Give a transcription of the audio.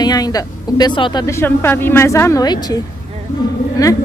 Ainda o pessoal tá deixando pra vir mais à noite, né?